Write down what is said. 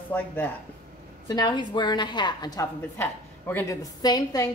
Like that. So now he's wearing a hat on top of his head. We're going to do the same thing.